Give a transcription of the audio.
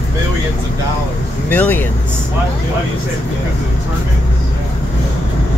Millions of dollars. Millions. Why do you say because of the tournament?